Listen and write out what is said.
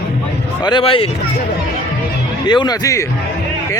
અરે ભાઈ, એવું નથી.